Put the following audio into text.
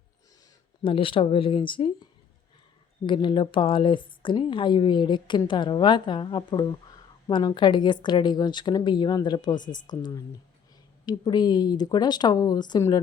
మళ్ళీ స్టవ్ వెలిగించి గిన్నెలో పాలు వేసుకుని అవి వేడెక్కిన తర్వాత అప్పుడు మనం కడిగేసుకు రెడీగా ఉంచుకున్న బియ్యం అందులో పోసేసుకుందామండి. ఇప్పుడు ఇది కూడా స్టవ్ సిమ్లో.